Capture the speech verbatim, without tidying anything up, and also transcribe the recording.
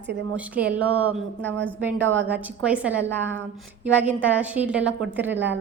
ಇದೆ ಮೋಸ್ಟ್ಲಿ ಎಲ್ಲೋ ನಮ್ಮ ಹಸ್ಬೆಂಡ್ ಅವಾಗ ಚಿಕ್ಕ ವಯಸ್ಸಲ್ಲೆಲ್ಲ ಇವಾಗಿನ ಥರ ಶೀಲ್ಡ್ ಎಲ್ಲ ಕೊಡ್ತಿರಲಿಲ್ಲ.